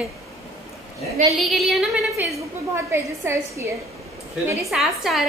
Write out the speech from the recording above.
गली के लिए ना मैंने फेसबुक पे बहुत पेजेस सर्च किए। मेरी सास चाह।